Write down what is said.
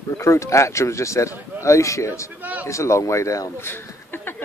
Recruit Attram just said, "Oh shit, it's a long way down."